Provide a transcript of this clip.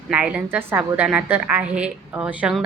नायलनचा साबुदाणा तर आहे.